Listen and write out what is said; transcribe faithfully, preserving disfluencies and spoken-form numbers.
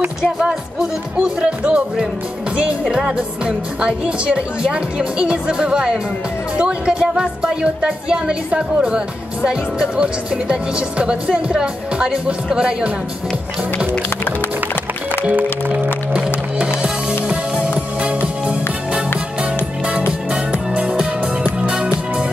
Пусть для вас будут утро добрым, день радостным, а вечер ярким и незабываемым. Только для вас поет Татьяна Лисогорова, солистка творческо-методического центра Оренбургского района.